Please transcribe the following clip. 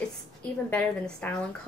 It's even better than the Style & Co.